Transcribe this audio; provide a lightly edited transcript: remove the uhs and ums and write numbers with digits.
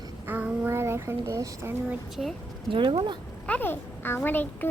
আমার এখন ড্রেস হচ্ছে। জোরে বলো। আরে আমার একটু।